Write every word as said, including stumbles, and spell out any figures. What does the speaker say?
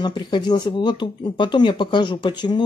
Приходилось, вот потом я покажу, почему.